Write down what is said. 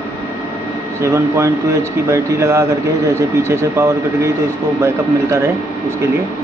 7.2 H की battery लगा करके, जैसे पीछे से पावर कट गई तो इसको बैकअप मिलता रहे उसके लिए।